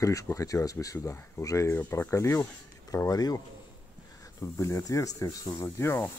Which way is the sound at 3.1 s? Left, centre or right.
Left.